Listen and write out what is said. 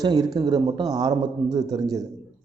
இருக்குங்கிறது மட்டும் ஆரம்பத்துலேருந்து தெரிஞ்சது.